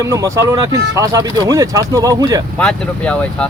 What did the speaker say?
એમનો મસાલો નાખીને છાશ આપી દો. શું છે છાશનો ભાવ શું છે? 5 રૂપિયા હોય છાશ.